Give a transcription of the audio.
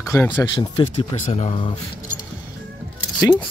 Clearance section, 50% off. Things